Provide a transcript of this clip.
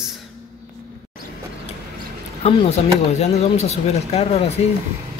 Vámonos, amigos, ya nos vamos a subir al carro ahora sí.